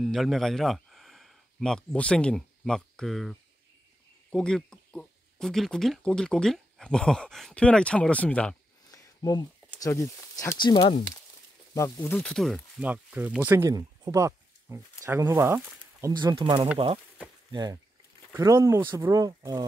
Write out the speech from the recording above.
열매가 아니라 막 못생긴 막 그 꼬길 꾸길꾸길 꼬길꼬길 뭐 표현하기 참 어렵습니다. 뭐 저기 작지만 막 우둘투둘 막 그 못생긴 호박, 작은 호박, 엄지손톱만한 호박, 예, 그런 모습으로.